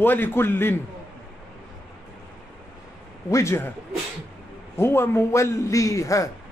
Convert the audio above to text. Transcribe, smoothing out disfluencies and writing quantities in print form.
ولكل وجهة هو موليها.